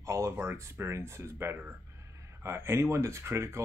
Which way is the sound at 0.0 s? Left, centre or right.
Right.